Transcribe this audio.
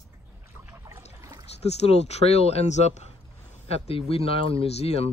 So this little trail ends up at the Weedon Island Museum.